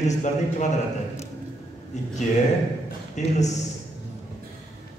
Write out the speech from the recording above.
Minus 1 ning kvadrati 2 plus.